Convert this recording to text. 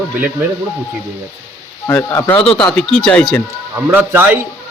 Blade মেরে পুরো পুচিয়ে দিয়ে গেছে। আর আপনারা তো তাতে কি চাইছেন? আমরা চাই।